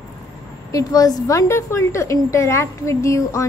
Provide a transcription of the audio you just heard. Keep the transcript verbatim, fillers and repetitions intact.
It was wonderful to interact with you on.